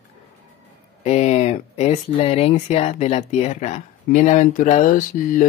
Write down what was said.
Es la herencia de la tierra. Bienaventurados los